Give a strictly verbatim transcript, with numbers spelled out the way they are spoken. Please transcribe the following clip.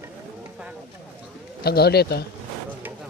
Ta gỡ đây ta.